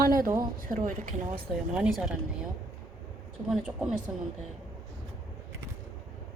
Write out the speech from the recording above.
안에도 새로 이렇게 나왔어요. 많이 자랐네요. 저번에 조금 했었는데.